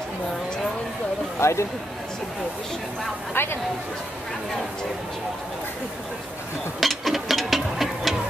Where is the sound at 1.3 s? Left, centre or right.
Left.